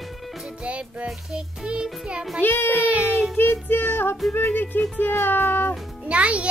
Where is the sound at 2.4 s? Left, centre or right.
Left.